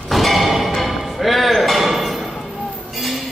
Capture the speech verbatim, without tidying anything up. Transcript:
Fair.